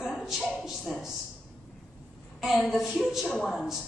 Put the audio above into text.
Going to change this. And the future ones.